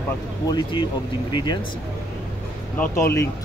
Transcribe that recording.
About the quality of the ingredients, not only